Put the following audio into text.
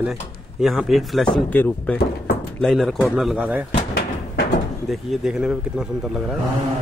मैंने यहाँ पे फ्लैशिंग के रूप में लाइनर कॉर्नर लगा रहा है। देखिए देखने में भी कितना सुंदर लग रहा है।